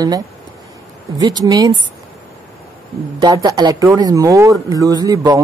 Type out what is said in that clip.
में, which means that the electron is more loosely bound.